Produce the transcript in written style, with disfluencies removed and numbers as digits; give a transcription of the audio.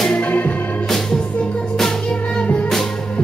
It's a sequence that you might believe.